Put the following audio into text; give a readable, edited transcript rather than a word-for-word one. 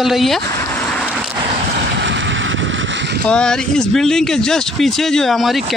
चल रही है। और इस बिल्डिंग के जस्ट पीछे जो है हमारी।